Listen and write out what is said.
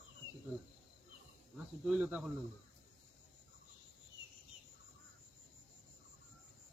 ছোট না। মাছ ছোট হইলে তা করলো না।